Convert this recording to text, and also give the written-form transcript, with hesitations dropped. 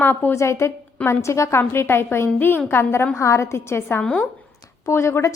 మా పూజ అయితే మంచిగా కంప్లీట్ అయిపోయింది. ఇంక అందరం హారతి ఇచ్చేసాము. పూజ కూడా.